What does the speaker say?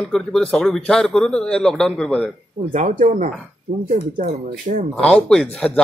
करचे पयलीं सगळो विचार करून हे लॉकडावन करपाक जाय. पूण जावचें ना तुमचे विचार. हांव पळय.